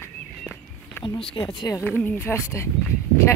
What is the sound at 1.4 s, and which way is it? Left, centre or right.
Speech, left.